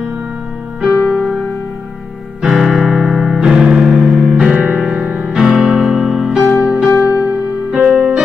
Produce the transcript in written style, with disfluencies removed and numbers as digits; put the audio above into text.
(no speech)